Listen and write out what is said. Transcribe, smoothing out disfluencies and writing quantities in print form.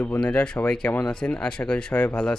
বোনেরা সবাই কেমন আছেন? আশা করি সবাই ভালো।